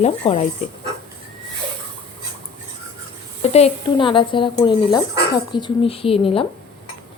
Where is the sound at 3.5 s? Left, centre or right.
Left.